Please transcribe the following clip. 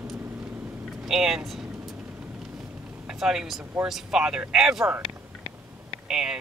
And I thought he was the worst father ever. And